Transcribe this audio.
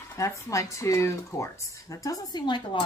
That's my 2 quarts. That doesn't seem like a lot.